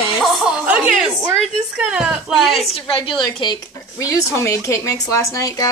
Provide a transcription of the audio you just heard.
Okay, we're just gonna like. We used regular cake. We used homemade cake mix last night, guys.